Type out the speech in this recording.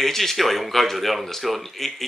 一次試験は4会場でやるんですけど、